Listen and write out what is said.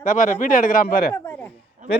இதோ பாரு, வீடியோ எடுக்கிறான் பாரு.